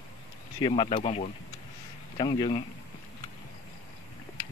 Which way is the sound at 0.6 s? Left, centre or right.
Centre.